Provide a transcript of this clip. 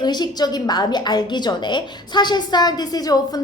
의식적인 마음이 알기 전에 사실상 this is often.